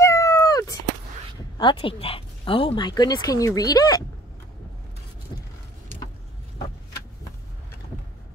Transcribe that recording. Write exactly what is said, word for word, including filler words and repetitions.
Cute! I'll take that. Oh my goodness, can you read it?